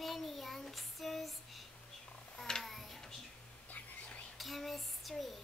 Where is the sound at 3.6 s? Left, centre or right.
Left.